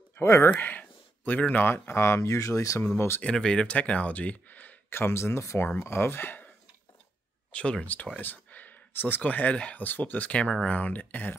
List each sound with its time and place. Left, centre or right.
0.1 s speech: left
0.6 s a sound: left
1.5 s speech: left
3.2 s speech: centre
3.6 s speech: left
4.8 s speech: left
5.8 s speech: left
7.5 s speech: centre
7.8 s speech: left
8.2 s a sound: left
9.2 s speech: left